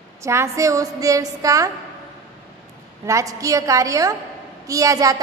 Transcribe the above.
जहाँ से उस देश का राजकीय कार्य किया जाता।